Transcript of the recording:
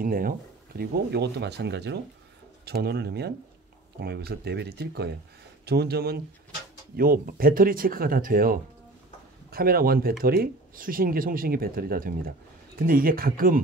있네요. 그리고 이것도 마찬가지로 전원을 넣으면 아마 여기서 레벨이 뜰 거예요. 좋은 점은 요 배터리 체크가 다 돼요. 카메라 1 배터리, 수신기, 송신기 배터리 다 됩니다. 근데 이게 가끔